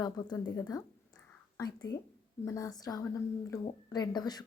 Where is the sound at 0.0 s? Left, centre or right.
Centre.